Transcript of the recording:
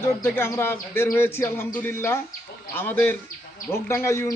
থেকে আমরা বের হয়েছি আলহামদুলিল্লাহ। আমাদের ভোগডাঙ্গা।